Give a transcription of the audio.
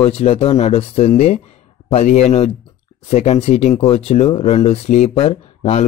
కోచ్లతో నడుస్తుంది. 15 second seating కోచ్లు, 2 sleeper, 4.